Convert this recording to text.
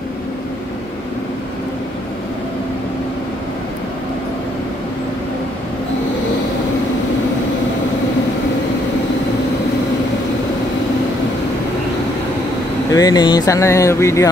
Ini sana video.